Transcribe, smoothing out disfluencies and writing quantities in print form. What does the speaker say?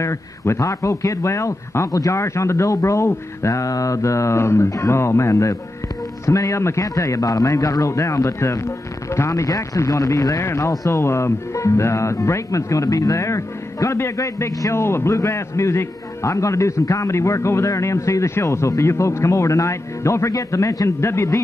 With Harpo Kidwell, Uncle Josh on the dobro, so many of them I can't tell you about them. I ain't got it wrote down, but Tommy Jackson's going to be there, and also Brakeman's going to be there. It's going to be a great big show of bluegrass music. I'm going to do some comedy work over there and MC the show, so if you folks come over tonight, don't forget to mention WD.